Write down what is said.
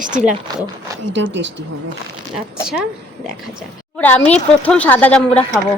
Tasty লাগতো। এটাও tasty হবে। আচ্ছা, দেখা যাক। আমি প্রথম সাদা জাম্বুরা খাবো।